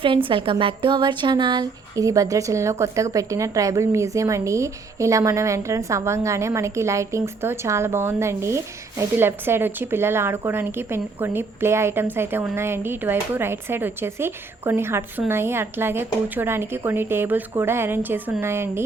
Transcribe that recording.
Friends, welcome back to our channel. ఇది భద్రాచలంలో కొత్తగా పెట్టిన ట్రైబల్ మ్యూజియం అండి. ఇలా మనం ఎంట్రన్స్ అవ్వంగానే మనకి లైటింగ్స్తో చాలా బాగుందండి. అయితే లెఫ్ట్ సైడ్ వచ్చి పిల్లలు ఆడుకోవడానికి కొన్ని ప్లే ఐటమ్స్ అయితే ఉన్నాయండి. ఇటువైపు రైట్ సైడ్ వచ్చేసి కొన్ని హట్స్ ఉన్నాయి. అట్లాగే కూర్చోడానికి కొన్ని టేబుల్స్ కూడా అరేంజ్ చేసి ఉన్నాయండి.